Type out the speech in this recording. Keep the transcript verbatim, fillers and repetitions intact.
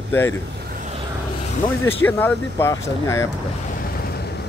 Cemitério. Não existia nada de pasta na minha época.